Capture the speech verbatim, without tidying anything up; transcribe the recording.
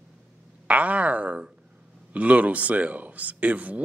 Our little selves, if